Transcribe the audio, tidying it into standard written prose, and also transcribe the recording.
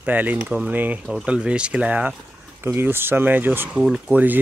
पहले इनको हमने होटल वेस्ट खिलाया, क्योंकि उस समय जो स्कूल कॉलेज।